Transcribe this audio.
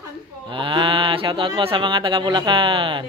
Ah, shout out po sa mga taga Bulacan.